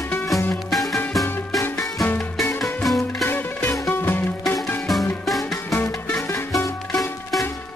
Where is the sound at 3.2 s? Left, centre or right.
Left.